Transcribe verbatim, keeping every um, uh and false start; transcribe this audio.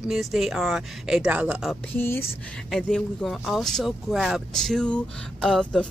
They are a dollar a piece. And then we're gonna also grab two of the